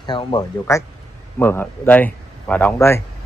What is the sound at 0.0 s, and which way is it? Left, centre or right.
Speech, centre.